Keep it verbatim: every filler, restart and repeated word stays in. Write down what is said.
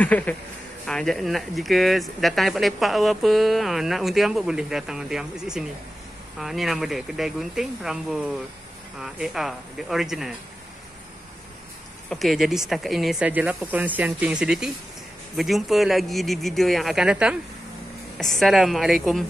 Ha, nak, jika datang lepak-lepak atau apa, ha, nak gunting rambut boleh datang gunting rambut kat sini. Ha, ni nama dia, Kedai Gunting Rambut. Ha, A R, the original. Okey, jadi setakat ini sajalah perkongsian King C D T. Berjumpa lagi di video yang akan datang. Assalamualaikum.